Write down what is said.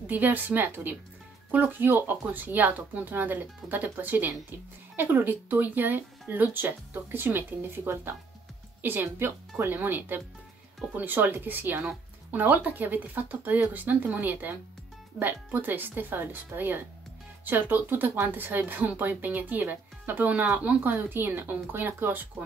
Diversi metodi. Quello che io ho consigliato appunto in una delle puntate precedenti è quello di togliere l'oggetto che ci mette in difficoltà. Esempio, con le monete o con i soldi che siano. Una volta che avete fatto apparire così tante monete, beh, potreste farle sparire. Certo, tutte quante sarebbero un po' impegnative, ma per una one coin routine o un coin across con